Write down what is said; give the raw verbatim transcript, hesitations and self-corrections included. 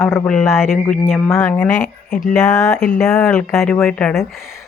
അവരുടെ പിള്ളേരും കുഞ്ഞമ്മ, അങ്ങനെ എല്ലാ എല്ലാ ആൾക്കാരുമായിട്ടാണ്.